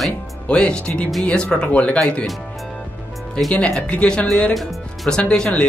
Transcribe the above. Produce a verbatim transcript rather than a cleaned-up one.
ඔය H T T P S protocol එක අයිති වෙන්නේ. ඒ කියන්නේ ඇප්ලිකේෂන් ලේයර් එක, ප්‍රසන්ටේෂන්.